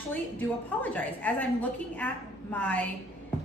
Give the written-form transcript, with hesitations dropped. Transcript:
Actually, do apologize. As I'm looking at my